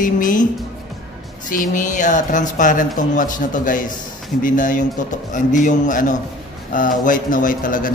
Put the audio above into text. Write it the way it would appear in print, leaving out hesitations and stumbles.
Semi transparent tong watch na to, guys. Hindi na yung totoo, hindi yung ano, white na white talaga.